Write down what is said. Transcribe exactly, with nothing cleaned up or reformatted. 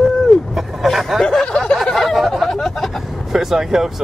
Put something else.